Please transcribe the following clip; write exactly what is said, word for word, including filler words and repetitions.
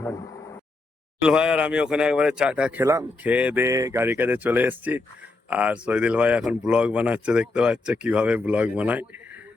ভাই আর আমি ওখানে একবারে চাটা খেলাম, খেয়ে দিয়ে গাড়ির কাছে চলে এসেছি। আর শহীদুল ভাই এখন ব্লগ বানাচ্ছে, দেখতে পাচ্ছে কিভাবে ব্লগ বানায়।